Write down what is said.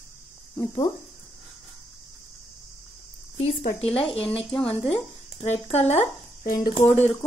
இப்போது பீஸ் பட்டியில் என்றைக்கும் வந்து ரெட் கலர் 2 கோடு இருக்கும்.